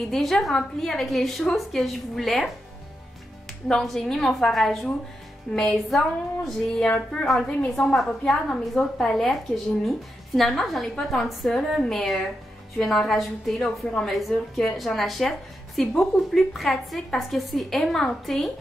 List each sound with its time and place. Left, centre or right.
0.1 s a woman's voice: centre
3.6 s a woman's voice: centre
5.5 s a woman's voice: centre
5.9 s a woman's voice: centre
6.8 s a woman's voice: centre